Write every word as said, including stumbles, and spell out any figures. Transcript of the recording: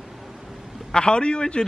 How do you introduce?